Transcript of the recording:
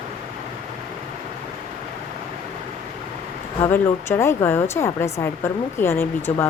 હવે લોટ ચડાઈ ગયો છે, આપણે સાઈડ પર મૂકી અને બીજો બાઉલ.